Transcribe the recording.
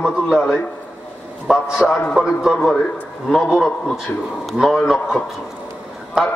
রহমতুল্লাহ আলাই বাদশাহ আকবরের দরবারে নবরত্ন ছিল, 9 নক্ষত্র। আর